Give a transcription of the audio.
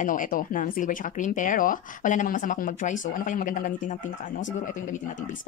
Ano, ito, ng silver tsaka cream. Pero, wala namang masama kung mag-try. So, ano kayang magandang gamitin ng pinaka, ano? Siguro ito yung gamitin nating base.